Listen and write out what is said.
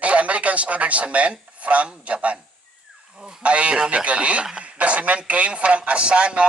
The Americans ordered cement from Japan. Ironically, the cement came from Asano